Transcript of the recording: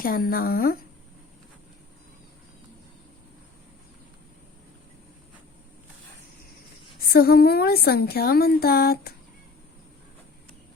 संख्यांना सहमूळ संख्या म्हणतात.